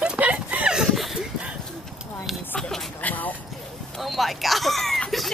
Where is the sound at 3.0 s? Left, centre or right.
Left.